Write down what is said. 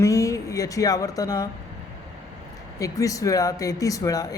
तुम्ही याची आवर्तनं 21 वेळा, 33 वेळा.